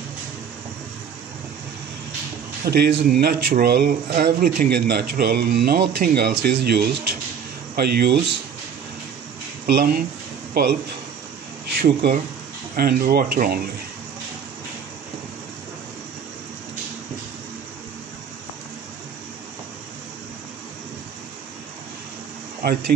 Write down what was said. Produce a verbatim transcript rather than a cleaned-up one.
It is natural, everything is natural, nothing else is used. I use plum pulp, sugar and water only. I think.